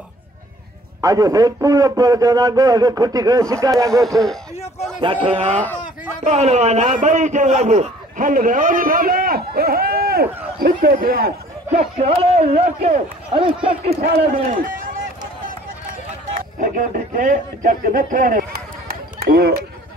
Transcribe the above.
اڄ سائين پورو پورو چوندا ڳوٺ کي کٽي کڻي شڪاريا ڳوٺ جاٺيا پهلوان ٻئي چوندا هل ويو نڀاڳا اوهو سڌو ٿيو چڪ هلو لوڪ هلو چڪ ڇاڙي ڌڻي سگهي بچي چڪ نٿو هڻي اهو.